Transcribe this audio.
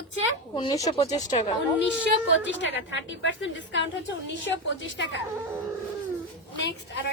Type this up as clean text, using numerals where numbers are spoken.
হচ্ছে 1925 টাকা। 1925 টাকা। 30% ডিসকাউন্ট হচ্ছে 1925 টাকা। নেক্সট আরো।